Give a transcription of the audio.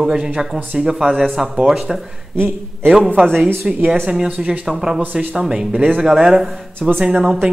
A gente já consiga fazer essa aposta e eu vou fazer isso e essa é a minha sugestão para vocês também, beleza, galera? Se você ainda não tem